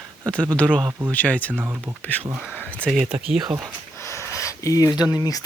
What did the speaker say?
А це дорога, виходить, на горбок пішла. Це я так їхав. І ось не міг.